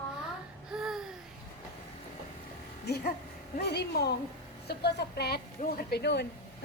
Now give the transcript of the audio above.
เดี๋ยวไม่ได้มอง Super Splash รวดไปนู่น